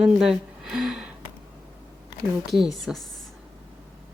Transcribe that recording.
봤는데 여기 있었어.